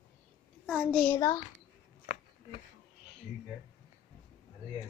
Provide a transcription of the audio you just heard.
इतना अंधेरा। ठीक है। अरे।